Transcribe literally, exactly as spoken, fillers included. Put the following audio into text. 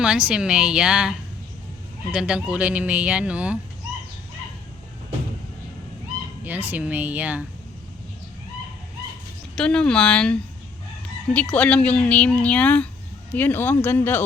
Naman si Mea. Ang gandang kulay ni Mea, no? Yan si Mea. Ito naman, hindi ko alam yung name niya. Yan oh, ang ganda oh.